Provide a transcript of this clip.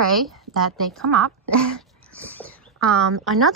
Pray that they come up. Another